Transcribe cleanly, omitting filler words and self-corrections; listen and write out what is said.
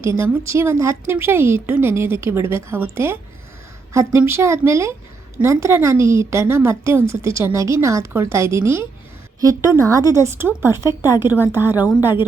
ಮುಚ್ಚಿ ಒಂದು 10 ನಿಮಿಷ ಈ ಹಿಟ್ಟು ನೆನೆಯೋದಕ್ಕೆ ಬಿಡಬೇಕಾಗುತ್ತೆ. 10 ನಿಮಿಷ ಆದಮೇಲೆ ನಂತರ ನಾನು ಈ ಹಿಟ್ಟನ್ನು ಮತ್ತೆ ಒಂದು ಸತಿ ಚೆನ್ನಾಗಿ ನಾದ್ಕೊಳ್ತಾ ಇದ್ದೀನಿ. ಹಿಟ್ಟು ನಾದಿದಷ್ಟು ಪರ್ಫೆಕ್ಟ್ ಆಗಿರುವಂತಹ ರೌಂಡ್ ಆಗಿರೋ.